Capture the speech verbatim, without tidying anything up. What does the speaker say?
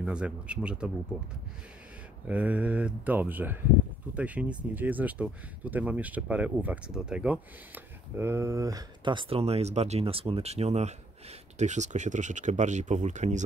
Na zewnątrz. Może to był błąd. Dobrze, tutaj się nic nie dzieje. Zresztą tutaj mam jeszcze parę uwag co do tego. Ta strona jest bardziej nasłoneczniona. Tutaj wszystko się troszeczkę bardziej powulkanizowało.